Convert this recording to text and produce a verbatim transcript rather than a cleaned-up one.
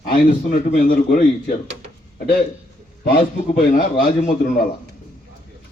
ఆయన ఇస్తున్నట్టు మీ అందరికి కూడా ఇచ్చారు. అంటే పాస్బుక్ పైన రాజముద్ర ఉండాలి.